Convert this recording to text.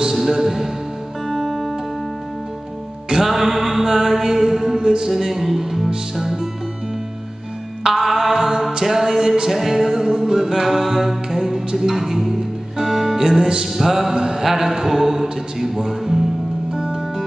Love. Come, are you listening, son? I'll tell you the tale of how I came to be here in this pub at 12:45.